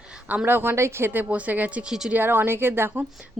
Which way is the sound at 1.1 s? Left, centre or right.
Right.